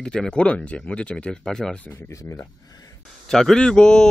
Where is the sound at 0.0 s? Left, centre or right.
Centre.